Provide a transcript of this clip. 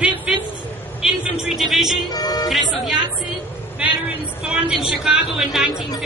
5th Infantry Division, Kresowiacy, veterans formed in Chicago in 1950.